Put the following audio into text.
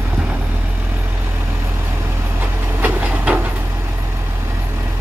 (no speech)